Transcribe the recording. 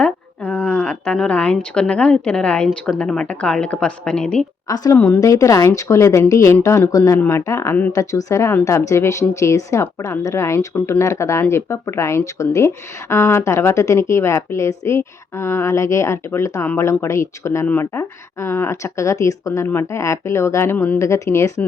తను రాయించుకున్నగా తను రాయించుకుందనమాట కాళ్ళకి పసుపు అనేది. అసలు ముందైతే రాయించుకోలేదండి, ఏంటో అనుకుందనమాట. అంత చూసారా, అంత అబ్జర్వేషన్ చేసి అప్పుడు అందరూ రాయించుకుంటున్నారు కదా అని చెప్పి అప్పుడు రాయించుకుంది. తర్వాత తినికి వేపలేసి అలాగే అరటిపళ్ళు తాంబూలం కూడా ఇచ్చుకున్నాను అనమాట. చక్కగా తీసుకుందనమాట. యాపిల్ ఇవ్వగానే ముందుగా తినేసింది.